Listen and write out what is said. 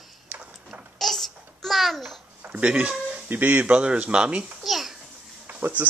It's mommy. Your baby brother is mommy? Yeah. What's this?